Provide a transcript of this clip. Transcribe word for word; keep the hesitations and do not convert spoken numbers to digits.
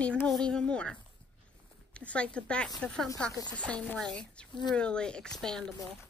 Even hold even more. It's like the back, the front pocket's the same way. It's really expandable.